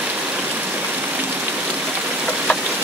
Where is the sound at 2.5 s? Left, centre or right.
Left.